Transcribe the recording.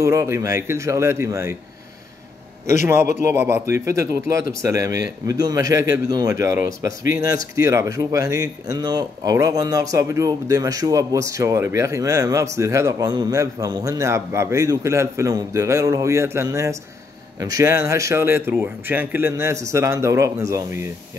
اوراقي معي، كل شغلاتي معي، ايش ما بطلب عم بعطيه. فتت وطلعت بسلامه بدون مشاكل بدون وجع راس. بس في ناس كثير عم بشوفها هنيك انه اوراقهم ناقصه، بيجوا بده يمشوها بوسط شوارب. يا أخي ما بصير هذا قانون، ما بفهموا. هن عم بعيدوا كل هالفيلم وبده يغيروا الهويات للناس مشان هالشغلة تروح، مشان كل الناس يصير عندها أوراق نظامية.